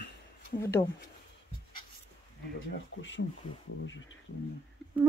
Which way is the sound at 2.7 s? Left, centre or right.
Left.